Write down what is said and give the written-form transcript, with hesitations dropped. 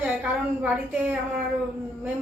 কারণ বাড়িতে আমার।